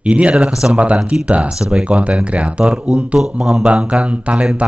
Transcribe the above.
Ini adalah kesempatan kita sebagai konten kreator untuk mengembangkan talenta.